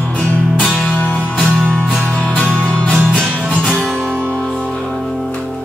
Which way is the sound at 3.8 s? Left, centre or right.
Centre.